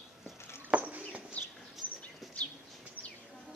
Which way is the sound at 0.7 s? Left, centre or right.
Right.